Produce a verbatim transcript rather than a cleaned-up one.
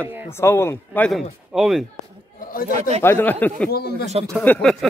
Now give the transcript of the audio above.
Sog' bo'ling. Ayting. Amin. Ayting, ayting.